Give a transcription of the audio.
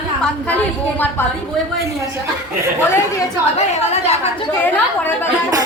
পাত খালি, বৌমার পাত বয়ে বয়ে নিয়ে আসা। বলেই দিয়েছে, বাবা এবেলা দেখাচ্ছ খেয়ে নাও, পরের বেলা।